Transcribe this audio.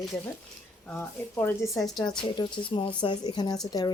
যাবে। এরপরে যে সাইজটা আছে এটা হচ্ছে স্মল সাইজ, এখানে আছে 13।